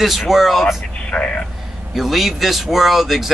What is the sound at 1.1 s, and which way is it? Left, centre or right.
Speech, left.